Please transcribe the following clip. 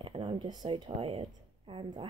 And I'm just so tired, and I